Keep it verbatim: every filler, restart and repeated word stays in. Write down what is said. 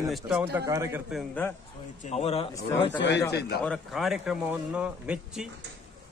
ನಿಷ್ಠಾವಂತ ಕಾರ್ಯಕರ್ತರಿಂದ ಅವರ ಅವರ ಕಾರ್ಯಕ್ರಮವನ್ನು ಮೆಚ್ಚಿ.